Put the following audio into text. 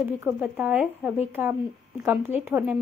सभी को बताएं। अभी काम कंप्लीट होने।